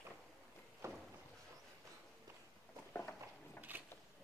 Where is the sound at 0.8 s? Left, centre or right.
Right.